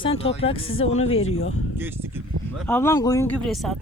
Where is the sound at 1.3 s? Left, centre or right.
Left.